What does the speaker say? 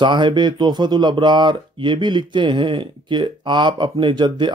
साहिब तोहफ़तुल अबरार ये भी लिखते हैं कि आप अपने जद्द।